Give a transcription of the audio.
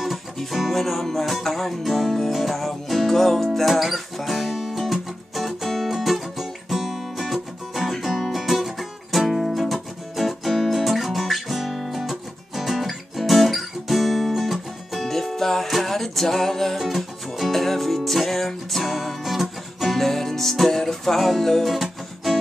Even when I'm right, I'm wrong, but I won't go without a fight. And if I had a dollar for every damn time I led instead of followed.